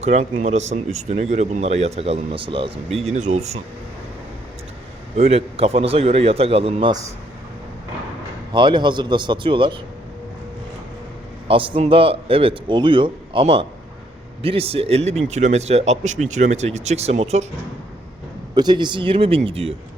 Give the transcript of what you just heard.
Crank numarasının üstüne göre bunlara yatak alınması lazım. Bilginiz olsun. Öyle kafanıza göre yatak alınmaz. Hali hazırda satıyorlar. Aslında evet oluyor ama birisi 50 bin kilometre, 60 bin kilometre gidecekse motor, ötekisi 20 bin gidiyor.